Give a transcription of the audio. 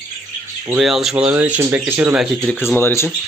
Buraya alışmaları için bekletiyorum erkekleri kızmaları için.